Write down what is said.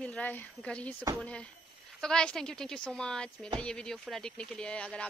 मिल रहा है, घर ही सुकून है। So guys, thank you, thank you so much मेरा ये वीडियो पूरा देखने के लिए। अगर आप